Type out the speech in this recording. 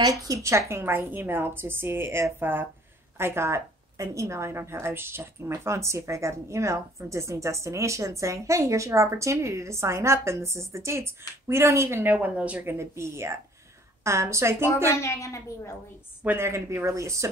I keep checking my email to see if I got an email. I don't have, I was checking my phone to see if I got an email from Disney Destination saying, hey, here's your opportunity to sign up and this is the dates. We don't even know when those are going to be yet. So I think or when they're going to be released. When they're going to be released.